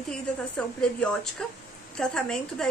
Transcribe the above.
Tem hidratação prebiótica, tratamento da